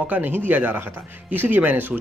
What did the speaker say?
मौका नहीं दिया जा रहा था, इसलिए मैंने सोचा।